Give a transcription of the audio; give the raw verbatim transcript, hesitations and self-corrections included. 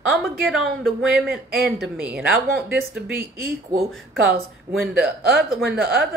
I'm gonna get on the women and the men. I want this to be equal, 'cause when the other when the other